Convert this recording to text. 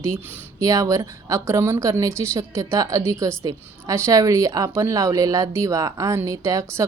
यावर आक्रमण करण्याची शक्यता अधिक असते. अशावेळी आपण लावलेला दिवा आणि त्या.